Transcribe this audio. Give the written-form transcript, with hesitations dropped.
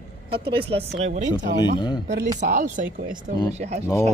هاد الطبيصلات الصغيورين تا هما per le salse questo ولا شي حاجة.